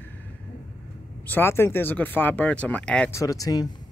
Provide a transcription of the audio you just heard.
So I think there's a good 5 birds I'm going to add to the team.